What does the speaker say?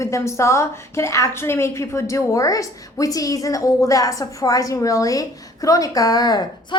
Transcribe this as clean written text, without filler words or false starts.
Themselves can actually make people do worse, which isn't all that surprising, really. 그러니까.